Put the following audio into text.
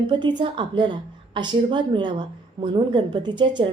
गणपतीचा आपल्याला आशीर्वाद मिळावा म्हणून गणपतीच्या चरण.